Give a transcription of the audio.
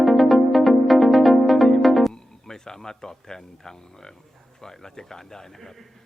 อันนี้ผมไม่สามารถตอบแทนทาง ฝ่ายราชการได้นะครับ